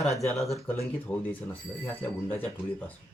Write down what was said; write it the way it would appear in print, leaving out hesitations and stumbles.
राज्याला जर कलंकित होऊ द्यायचं नसलं ह्या असल्या गुंडाच्या टोळीपासून.